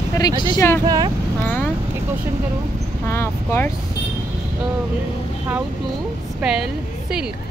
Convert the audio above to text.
Rickshaw. हाँ, एक question करूँ? हाँ, of course. How to spell silk?